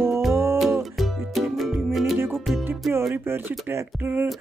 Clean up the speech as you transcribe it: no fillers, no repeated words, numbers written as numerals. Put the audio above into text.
वाह, इतनी mini mini देखो कितनी प्यारी प्यारी सी ट्रैक्टर।